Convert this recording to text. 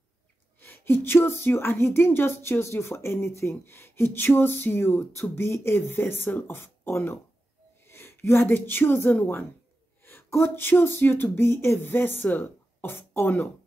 He chose you, and he didn't just choose you for anything. He chose you to be a vessel of honor. You are the chosen one. God chose you to be a vessel of honor.